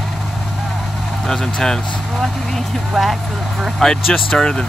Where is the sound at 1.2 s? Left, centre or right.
Centre.